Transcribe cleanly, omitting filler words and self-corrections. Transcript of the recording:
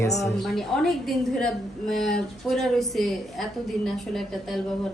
মানে অনেক দিন ধরে পড়ে রয়েছে, এতদিন আসলে একটা তেল ব্যবহার।